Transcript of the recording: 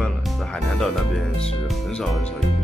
了，在海南岛那边是很少很少有。